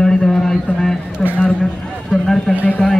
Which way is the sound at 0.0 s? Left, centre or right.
Centre.